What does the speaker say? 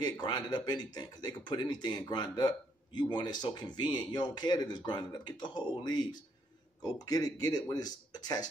Get grinded up anything, because they could put anything and grind it up. You want it so convenient, you don't care that it's grinded up. Get the whole leaves. Go get it when it's attached.